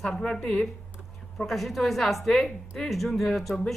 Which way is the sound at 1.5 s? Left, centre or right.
Centre.